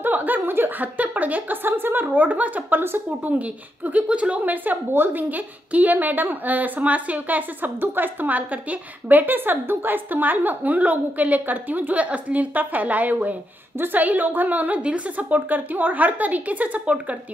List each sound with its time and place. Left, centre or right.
0.0 s a woman's voice: right